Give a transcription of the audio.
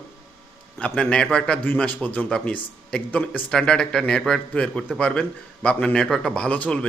আপনার নেটওয়ার্কটা 2 মাস পর্যন্ত আপনি একদম স্ট্যান্ডার্ড একটা নেটওয়ার্ক তৈরি করতে পারবেন বা আপনার নেটওয়ার্কটা ভালো চলবে।